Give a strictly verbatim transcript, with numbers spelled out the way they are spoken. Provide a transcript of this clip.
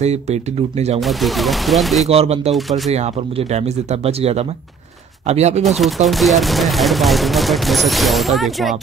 पेटी लूटने जाऊंगा, देखिएगा तुरंत एक और बंदा ऊपर से यहाँ पर मुझे डैमेज देता, बच गया था मैं। अब यहाँ पे मैं सोचता हूँ कि यार मैं हेड मार दूंगा, बट मेरे साथ क्या होता है देखो आप।